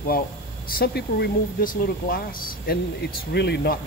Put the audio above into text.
Well, some people remove this little glass and it's really not